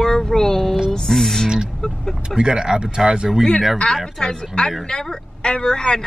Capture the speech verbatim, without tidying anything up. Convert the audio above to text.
Four rolls. Mm-hmm. We got an appetizer. We, we never get appetizer from there. I've never ever had an